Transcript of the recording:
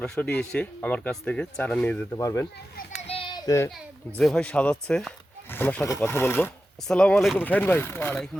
সরাসরি এসে আমার কাছ থেকে চারা নিয়ে যেতে পারবেন। তে যে ভাই সাজাচ্ছে ওনার সাথে কথা বলবো। আসসালামু আলাইকুম শাহিন ভাই। ওয়ালাইকুম।